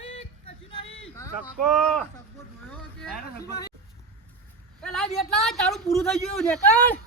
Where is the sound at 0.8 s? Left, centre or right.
Left.